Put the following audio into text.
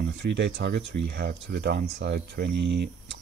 On the 3-day targets, we have to the downside 20.